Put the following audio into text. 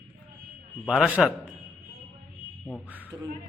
Barasat. ও।